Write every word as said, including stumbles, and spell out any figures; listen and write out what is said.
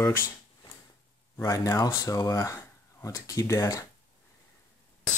Works right now, so uh, I want to keep that.